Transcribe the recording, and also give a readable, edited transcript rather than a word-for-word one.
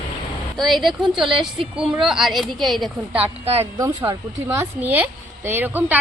তো এই দেখুন চলে এসেছি কুমড়ো, আর এদিকে এই দেখুন টাটকা একদম সরপুঁটি মাছ নিয়ে। তো এরকম।